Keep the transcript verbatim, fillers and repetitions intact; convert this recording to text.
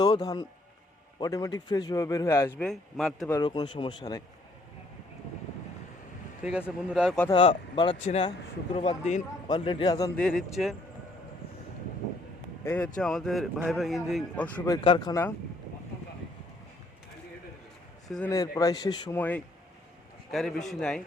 ধান অটোমেটিক ফ্রেশভাবে বের হয়ে আসবে, মারতে পারবে, কোনো সমস্যা নেই। ঠিক আছে বন্ধুরা, আর কথা বাড়াচ্ছি না। শুক্রবার দিন অলরেডি আজান দিয়ে দিচ্ছে। এই হচ্ছে আমাদের ভাই ভাই ইঞ্জিনিয়ারিং ওয়ার্কশপের কারখানা। সিজনের প্রায় শেষ সময়, গাড়ি বেশি নাই।